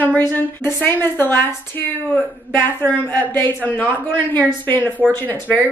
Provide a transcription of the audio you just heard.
Some reason. The same as the last two bathroom updates, I'm not going in here and spend a fortune. It's very